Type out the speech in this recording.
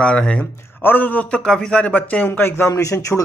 रहे हैं। और जो दोस्तों काफ़ी सारे बच्चे हैं उनका एग्जामिनेशन छूट।